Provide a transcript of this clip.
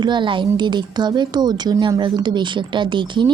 আর line দিয়ে দেখতে হবে, তো ওর জন্য আমরা কিন্তু বেশি একটা দেখিনি।